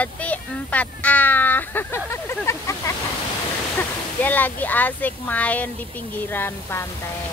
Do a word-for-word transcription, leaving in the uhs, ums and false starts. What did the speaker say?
Berarti empat A. Dia lagi asik main di pinggiran pantai.